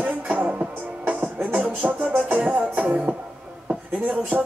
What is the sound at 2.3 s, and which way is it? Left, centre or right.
Music, centre.